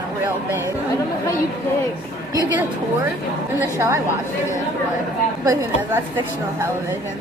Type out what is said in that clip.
Real big. I don't know how you pick. You get a tour? In the show I watched, you get a tour. But who knows, that's fictional television.